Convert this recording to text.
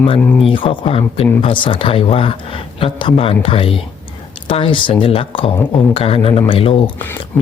มันมีข้อความเป็นภาษาไทยว่ารัฐบาลไทย ใต้สัญลักษณ์ขององค์การอนามัยโลก